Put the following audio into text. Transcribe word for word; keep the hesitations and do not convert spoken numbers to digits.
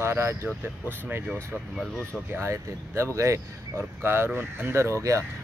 जो थे उसमें जो उस वक्त मलबूस होके आए थे दब गए और कारून अंदर हो गया।